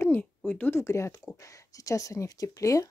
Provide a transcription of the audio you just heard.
Корни уйдут в грядку. Сейчас они в тепле.